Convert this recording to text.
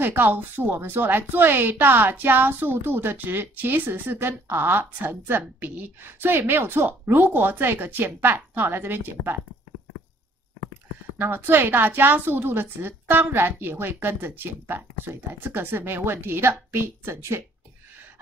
可以告诉我们说，来最大加速度的值其实是跟 R 成正比，所以没有错。如果这个减半，好，来这边减半，那么最大加速度的值当然也会跟着减半，所以在这个是没有问题的，B 正确。